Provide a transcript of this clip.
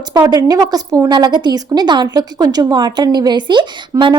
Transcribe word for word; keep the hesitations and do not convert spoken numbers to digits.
పౌడర్ని ఒక స్పూన్ అలాగా తీసుకుని దాంట్లోకి కొంచెం వాటర్ని వేసి మనం.